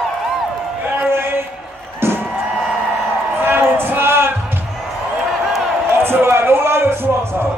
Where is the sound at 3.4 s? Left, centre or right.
Right.